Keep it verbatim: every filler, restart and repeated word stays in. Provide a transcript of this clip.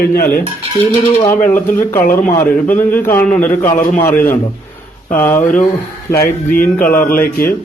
കഴിഞ്ഞാൽ ഇതിനൊരു ആ വെള്ളത്തിന്റെ ഒരു കളർ മാറി വരും. ഇപ്പം നിങ്ങൾക്ക് കാണുന്നുണ്ട്, ഒരു കളർ മാറിയത് കണ്ടോ? ആ, ഒരു ലൈറ്റ് ഗ്രീൻ കളറിലേക്ക്.